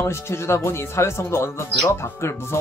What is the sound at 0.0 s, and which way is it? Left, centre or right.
Speech, left.